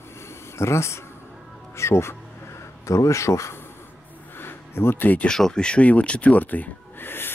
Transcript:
Раз, шов, второй шов, и вот третий шов, еще и вот четвертый.